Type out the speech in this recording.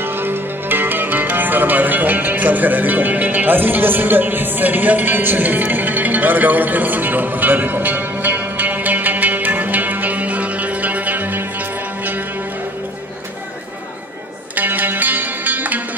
السلام عليكم، مساء الخير عليكم. هذه الناس الحسانيات اللي تشهي. بارك الله فيكم، مرحبا بكم.